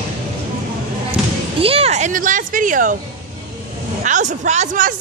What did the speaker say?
Yeah, in the last video. I was surprised myself.